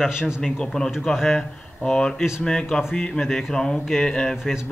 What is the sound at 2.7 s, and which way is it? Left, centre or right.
Speech, centre.